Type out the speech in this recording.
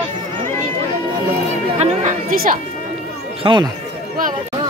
खानु न, चिसो। खाऊ न।